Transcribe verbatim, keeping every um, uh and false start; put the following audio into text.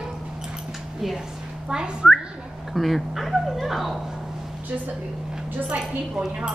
Yes. Why is he mean? Come here. I don't know. Just, just like people, you know how.